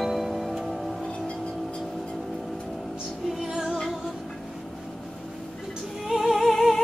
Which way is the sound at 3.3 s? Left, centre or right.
Centre.